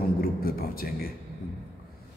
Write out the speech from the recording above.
हम ग्रुप पे पहुँचेंगे।